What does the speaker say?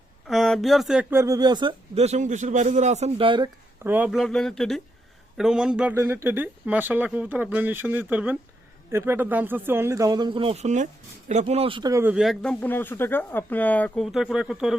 BRC এক pair baby আছে। দেশ এবং দেশের বাইরে যারা আছেন, ডাইরেক্ট র ব্লাড লাইনের টেডি, এটা ওমান ব্লাড লাইনের টেডি, মার্শাল্লাহ কবুতর, আপনারা নিঃসন্দেহে দিতে পারবেন। এই পেয়ারটার দাম চাচ্ছে অনলি, দামাদামি কোনো অপশন নেই। এটা 1500 টাকা বেবি, একদম 1500 টাকা। আপনারা কবুতর ক্রয় করতে পারবেন।